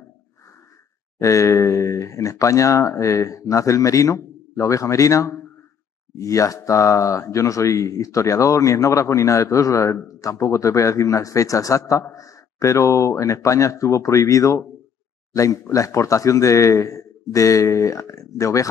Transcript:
En España nace el merino, la oveja merina, y hasta, yo no soy historiador, ni etnógrafo, ni nada de todo eso, tampoco te voy a decir una fecha exacta, pero en España estuvo prohibido la exportación de ovejas.